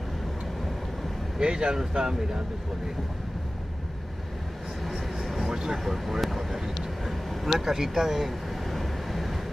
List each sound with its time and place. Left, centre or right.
1.4 s speech: right
1.8 s speech: centre
4.8 s vehicle: centre
5.5 s vehicle: right
5.9 s speech: centre
8.6 s vehicle: centre